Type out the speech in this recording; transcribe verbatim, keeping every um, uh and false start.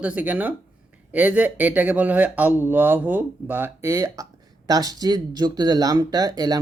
বলতেছি কেন? এই যে এটাকে বলা হয় আল্লাহ, বা এই তাসজিদ যুক্ত যে লামটা, এই লাম।